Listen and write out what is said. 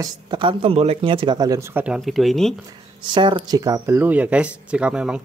Tekan tombol like-nya jika kalian suka dengan video ini, share jika perlu ya guys, jika memang.